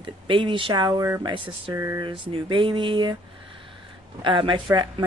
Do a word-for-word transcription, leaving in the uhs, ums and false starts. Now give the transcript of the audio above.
The baby shower, my sister's new baby, uh, my friend, my